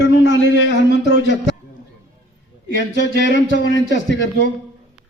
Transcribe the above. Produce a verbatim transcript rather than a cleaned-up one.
म्हणून आलेले हनुमंतराव जगताप यांचं जयराम चव्हाण यांच्या हस्ते करतो.